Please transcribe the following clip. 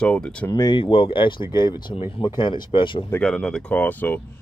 Sold it to me. Well, actually gave it to me. Mechanic special. They got another car, so.